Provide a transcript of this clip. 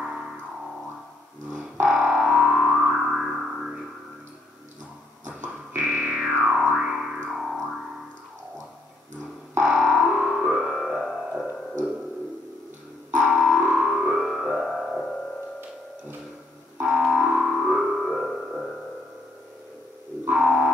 (no speech)